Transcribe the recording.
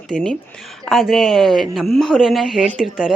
ಆದರೆ ನಮ್ಮವರೇನೆ ಹೇಳ್ತಿರ್ತಾರೆ.